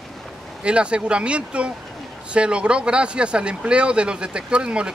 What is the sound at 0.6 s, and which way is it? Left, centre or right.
Speech, centre.